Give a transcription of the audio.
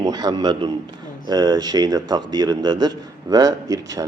Muhammedun şeyine takdirindedir ve bir.